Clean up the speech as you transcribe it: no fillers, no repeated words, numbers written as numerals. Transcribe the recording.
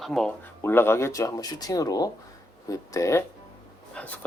한번 올라가겠죠. 한번 슈팅으로 그때 한 숟가락.